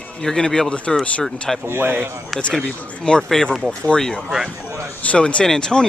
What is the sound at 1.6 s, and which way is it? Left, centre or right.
Speech, right.